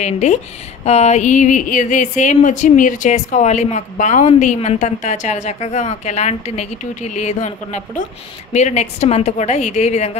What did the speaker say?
చేయండి. ఇది సేమ్ వచ్చి మీరు చేసుకోవాలి. మాకు బాగుంది ఈ మంత్ అంతా చాలా చక్కగా, మాకు ఎలాంటి నెగిటివిటీ లేదు అనుకున్నప్పుడు మీరు నెక్స్ట్ మంత్ కూడా ఇదే విధంగా.